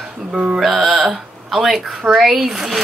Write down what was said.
Bruh. I went crazy.